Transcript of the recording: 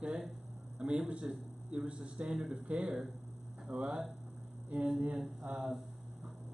Okay? I mean, it was the standard of care, all right? And then.